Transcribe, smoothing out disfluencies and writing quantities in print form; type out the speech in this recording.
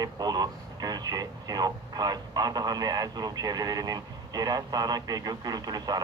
Bolu, Düzce, Sinop, Kars, Ardahan ve Erzurum çevrelerinin yerel sağanak ve gök gürültülü sağanak.